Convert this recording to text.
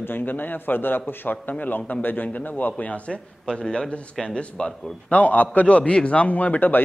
Join करना है या फर्दर आपको शॉर्ट टर्म या long term batch join करना है, वो आपको यहाँ से पता चल जाएगा। Just scan this bar code. Now आपका जो अभी एग्जाम हुआ है बेटा 22।